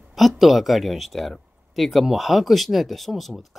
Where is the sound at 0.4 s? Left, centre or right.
Centre.